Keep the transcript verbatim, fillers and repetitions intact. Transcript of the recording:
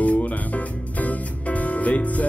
Nem. Légy.